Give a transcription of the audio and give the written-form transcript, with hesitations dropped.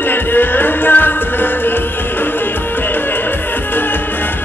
แน่เด้อยามเธอมีแฟน